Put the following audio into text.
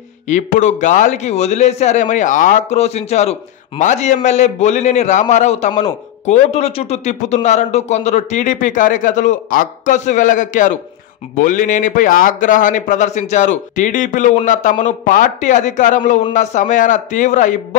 ఇప్పుడు గాలికి వదిలేశారేమని ఆక్రోశించారు. మాజీ ఎమ్మెల్యే బొల్లినేని రామారావు తమను కోర్టుల చుట్టూ తిప్పుతున్నారంటూ కొందరు టీడీపీ కార్యకర్తలు అక్కసు వెలగక్కారు. బొల్లినేనిపై ఆగ్రహాన్ని ప్రదర్శించారు. టీడీపీలో ఉన్న తమను పార్టీ అధికారంలో ఉన్న సమయాన తీవ్ర ఇబ్బంది.